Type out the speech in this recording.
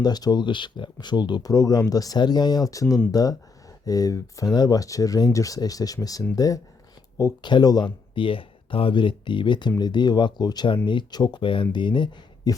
Tolga Işık'la yapmış olduğu programda Sergen Yalçın'ın da Fenerbahçe Rangers eşleşmesinde o kel olan diye tabir ettiği, betimlediği Vaclav Cerny'yi çok beğendiğini